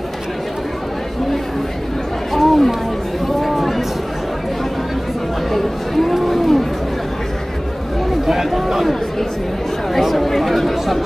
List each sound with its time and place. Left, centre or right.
2.3 s chatter: centre
3.3 s a sound: centre
5.5 s chatter: centre
6.1 s run: centre
8.3 s a sound: centre
9.9 s chatter: centre